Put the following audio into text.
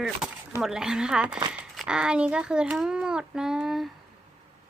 หมดแล้วนะคะ อันนี้ก็คือทั้งหมดนะ